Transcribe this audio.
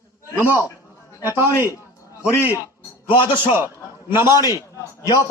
নম এতানি হরির দ্বাদশ নামানি।